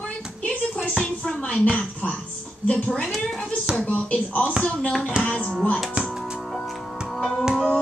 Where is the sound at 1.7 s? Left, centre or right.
Left.